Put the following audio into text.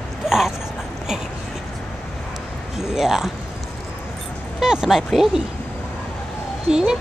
That's my baby. Yeah. That's my pretty. Yeah.